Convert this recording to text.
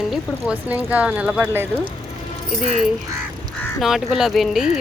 ఇప్పుడు పోసిన ఇంకా నిలబడలేదు. ఇది నాటు గులాబీ అండి.